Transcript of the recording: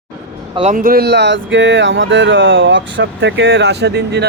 আলহামদুলিল্লাহ, আজকে আমাদের ওয়ার্কশপ থেকে রাশেদ ইঞ্জিনিয়ার।